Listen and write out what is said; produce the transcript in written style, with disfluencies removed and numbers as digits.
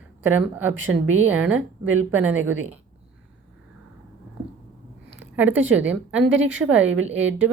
ഉത്തരം option B ആണ്, വിൽപ്പന നികുതി. അടുത്ത ചോദ്യം, അന്തരീക്ഷ വായുവിൽ ഏറ്റവും